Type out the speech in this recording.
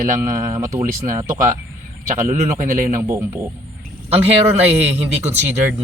Nilang matulis na tuka, tsaka lulunukin nila yun ng buong buo. Ang heron ay hindi considered.